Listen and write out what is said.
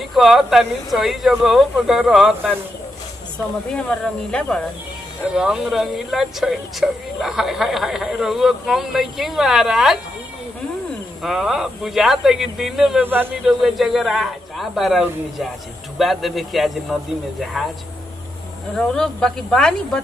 कहतानी सही जगह पर रहतानी। समधि हमर रंगीला बड़न। रंग रंगीला छैल छबीला, हाय हाय हाय हाय, रहुआ कम नहीं की महाराज। हाँ, बुझाता कि दिने में बानी रहुआ जगराज। का बारा और मिजाज डुबा देबे के आज नदी में जहाज। रौरो बाकी बानी।